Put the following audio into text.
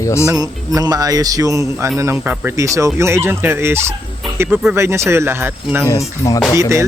Ng maayos yung ano ng property. So, yung agent nyo is ipro-provide niya sa'yo lahat ng Yes, mga details.